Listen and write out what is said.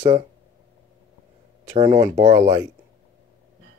Turn on bar light.